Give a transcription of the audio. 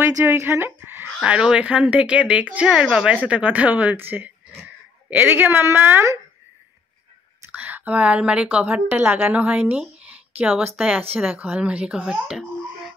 ওই যে ওইখানে, আর ও এখান থেকে দেখছে আর বাবার সাথে কথা বলছে। এদিকে মাম্মাম, আমার আলমারির কভারটা লাগানো হয়নি, কি অবস্থায় আছে দেখো আলমারির কভারটা।